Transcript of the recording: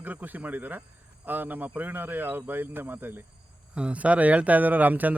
ಕೃಷಿ ಮಾಡಿದ್ದಾರೆ. ನಮ್ಮ ಪ್ರವೀಣ್ ಅವರೇ ಅವ್ರ ಬಾಯಿಂದ ಮಾತಾಡಲಿ. ಸರ್ ಹೇಳ್ತಾ ಇದ್ದಾರೆ ರಾಮಚಂದ್ರ.